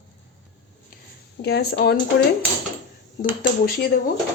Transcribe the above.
Gas on করে দুধটা বসিয়ে দেবো।